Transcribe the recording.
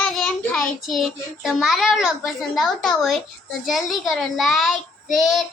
એમ થાય છે. તો મારા વ્લોગ પસંદ આવતા હોય તો જલ્દી કરો લાઈક, શેર.